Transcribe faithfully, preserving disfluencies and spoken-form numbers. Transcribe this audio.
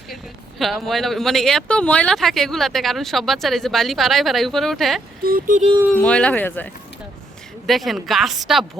হ্যাঁ, ময়লা, মানে এত ময়লা থাকে এগুলাতে, কারণ সব বাচ্চারা এই যে বালি পাড়ায় পাড়ায় উপরে উঠে ময়লা হয়ে যায়। দেখেন গাছটা।